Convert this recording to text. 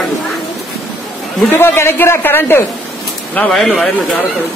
ముట్టుకో వెనక్కిరా current. నా వైర్లు జాగ్రత్త.